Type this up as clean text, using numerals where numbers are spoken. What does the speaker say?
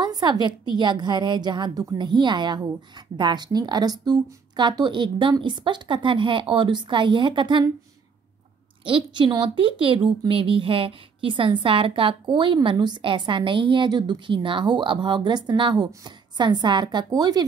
सा व्यक्ति या घर है जहां दुख नहीं आया हो? दार्शनिक अरस्तु का तो एकदम स्पष्ट कथन है और उसका यह कथन एक चुनौती के रूप में भी है कि संसार का कोई मनुष्य ऐसा नहीं है जो दुखी ना हो, अभावग्रस्त ना हो। संसार का कोई भी।